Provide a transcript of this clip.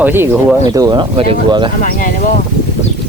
เอาที่กับหัวไม่ตู้เนาะไม่ได้หัวกัน เอาหมากใหญ่เลยบ่